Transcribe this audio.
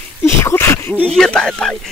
Ih, kota, iya, tai, tai.